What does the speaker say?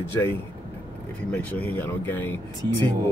J, if he makes sure he ain't got no game. T.